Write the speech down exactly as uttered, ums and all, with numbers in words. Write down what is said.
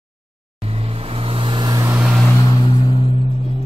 (no speech)